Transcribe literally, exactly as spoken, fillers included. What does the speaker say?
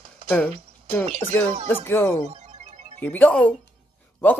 Uh, let's go. Let's go. Here we go. Welcome.